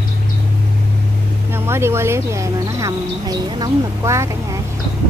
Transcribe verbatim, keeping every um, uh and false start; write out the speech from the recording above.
Ngân mới đi quay clip về mà nó hầm thì nó nóng nực quá cả nhà.